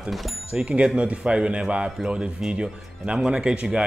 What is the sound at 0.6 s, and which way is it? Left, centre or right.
A man's voice, right.